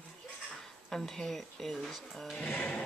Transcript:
And here is a.